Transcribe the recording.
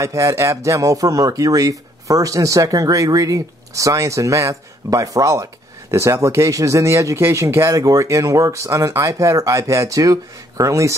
iPad app demo for Murky Reef, first and second grade reading, science and math by Froliq. This application is in the education category and works on an iPad or iPad 2, currently